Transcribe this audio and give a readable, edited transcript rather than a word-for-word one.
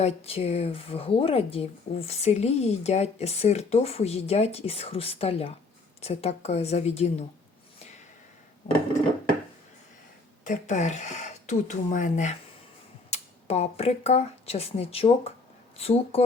В городі, в селі їдять сир тофу, їдять із хрусталя. Це так заведено. От. Тепер тут у мене паприка, часничок, цукор.